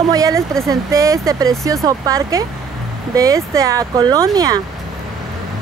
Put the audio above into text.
Como ya les presenté este precioso parque de esta colonia.